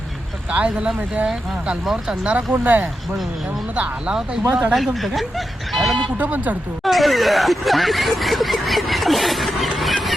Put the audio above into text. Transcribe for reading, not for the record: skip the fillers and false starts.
तर काय झालं माहिती आहे, कलमावर चढणारा कोण नाही. त्यामुळे तर आला होता. तुम्हाला चढायला जमतं का? त्याला मी कुठं पण चढतो.